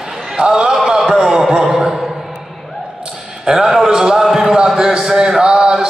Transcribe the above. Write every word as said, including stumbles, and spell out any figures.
I love my borough of Brooklyn. And I know there's a lot of people out there saying, ah, this